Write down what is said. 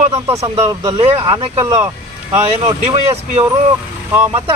ಹೋದಂಥ ಸಂದರ್ಭದಲ್ಲಿ ಆನೇಕಲ್ ಏನು DYSP ಅವರು ಮತ್ತು.